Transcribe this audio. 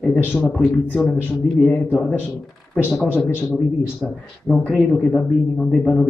nessuna proibizione, nessun divieto. Adesso questa cosa invece l'ho rivista, non credo che i bambini non debbano